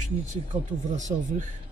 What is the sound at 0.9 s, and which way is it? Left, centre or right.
Speech, right.